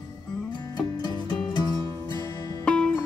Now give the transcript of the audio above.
(no speech)